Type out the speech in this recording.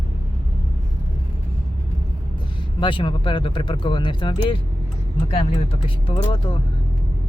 Бачимо попереду припаркований автомобіль. Вмикаємо лівий показчик повороту.